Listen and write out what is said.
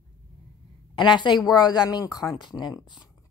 And I say worlds, I mean continents.